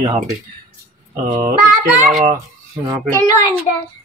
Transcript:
यहाँ पे। इसके अलावा यहाँ पे। चलो अंदर।